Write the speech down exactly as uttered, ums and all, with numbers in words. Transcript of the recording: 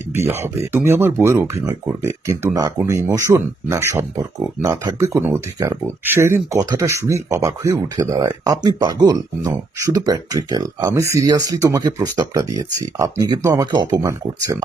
বিয়ে হবে, তুমি আমার বউয়ের অভিনয় করবে, কিন্তু না কোনো ইমোশন, না সম্পর্ক, না থাকবে কোনো অধিকার বোধ। শেরিন কথাটা শুনেই অবাক হয়ে উঠে দাঁড়ায়। আপনি পাগল? নো, শুধু প্র্যাকটিক্যাল। আমি সিরিয়াসলি তোমাকে প্রস্তাবটা দিয়েছি, আপনি কিন্তু আমাকে অপমান করছেন।